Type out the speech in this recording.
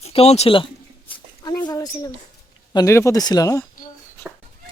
কেমন ছিল? অনেক ভালো ছিলাম। আর নিরাপদে ছিল না?